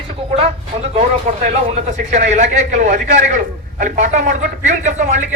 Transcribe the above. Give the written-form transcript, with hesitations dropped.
ಕೂಡ ಒಂದು ಗೌರವ ಕೊಡ್ತಾ ಇಲ್ಲ ಉನ್ನತ ಶಿಕ್ಷಣ ಇಲಾಖೆ ಕೆಲವು ಅಧಿಕಾರಿಗಳು. ಅಲ್ಲಿ ಪಾಠ ಮಾಡಿಬಿಟ್ಟು ಪ್ಯೂನ್ ಕೆಲಸ ಮಾಡ್ಲಿಕ್ಕೆ.